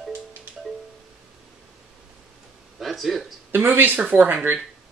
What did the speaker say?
That's it. The movie's for 400.